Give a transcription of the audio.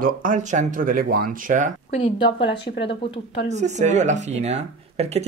Al centro delle guance. Quindi dopo la cipria, dopo tutto, all'ultimo. Sì, io alla fine, perché.